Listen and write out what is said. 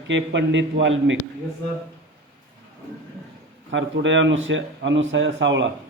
K Pandit Valmik. Khartude Anusaya Savla.